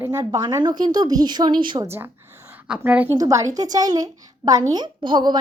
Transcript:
আর বানানো কিন্তু ভীষণই সোজা। আপনারা কিন্তু বাড়িতে চাইলে বানিয়ে ভগবান।